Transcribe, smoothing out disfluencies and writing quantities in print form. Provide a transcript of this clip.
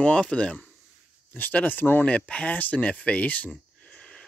Offer them. Instead of throwing their past in their face and